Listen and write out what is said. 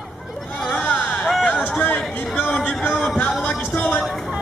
All right, got her straight. Keep going, keep going. Paddle like you stole it.